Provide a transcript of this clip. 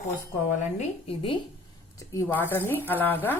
పోసుకోవాలండి. ఈ వాటర్ని అలాగా.